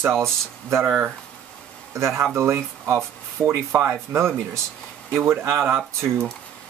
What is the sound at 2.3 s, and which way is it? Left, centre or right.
Speech, right.